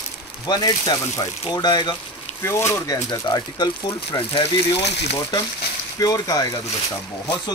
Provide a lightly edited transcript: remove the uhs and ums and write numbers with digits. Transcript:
1875 code आएगा। Pure organza का article, full front heavy rayon की बॉटम, प्योर का आएगा दुपट्टा। बहुत।